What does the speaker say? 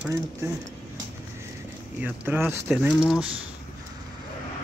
Frente y atrás tenemos.